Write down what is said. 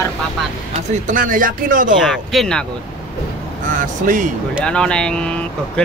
Papat. Asli tenan ya, yakin to? Yakin aku. Asli. Golekano neng Google.